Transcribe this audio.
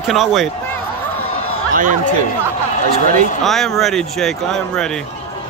Cannot wait. I am too. Are you ready? I am ready, Jake. I am ready.